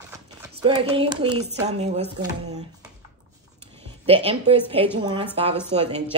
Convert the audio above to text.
Spirit, can you please tell me what's going on? The Empress, Page of Wands, Five of Swords, and